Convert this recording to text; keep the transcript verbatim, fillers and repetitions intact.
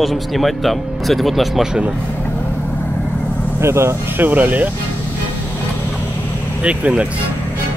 Продолжим снимать там. Кстати, вот наша машина. Это Chevrolet Equinox.